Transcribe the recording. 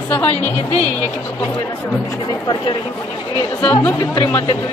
Загальні ідеї, які пропагує на сьогоднішній день Партія регіонів, і заодно підтримати ту.